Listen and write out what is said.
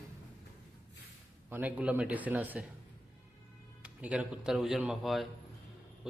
অনেকগুলো মেডিসিন আছে। এখানে কুত্তার ওজন মাপা হয়।